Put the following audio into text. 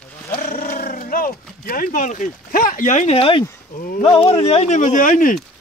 No, yayın balığı. Ha, yayın yayın. La oğlum yayın mı yayın.